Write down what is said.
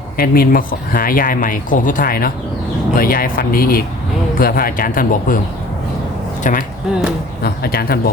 แอดมินมาขอหายายใหม่โค้งสุดท้ายเนาะเผื่อยายฟันดีอีกเผื่อพระอาจารย์ท่านบอกเพิ่ม ใช่ไหม อืม เนาะอาจารย์ท่านบอก